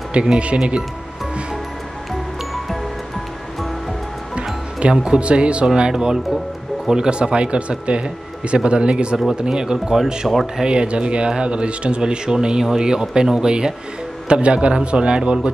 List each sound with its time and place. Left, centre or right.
0.2 s speech: right
4.4 s music: right
4.9 s speech: right
5.8 s speech: centre